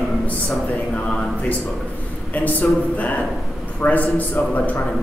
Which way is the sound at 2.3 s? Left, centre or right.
Left.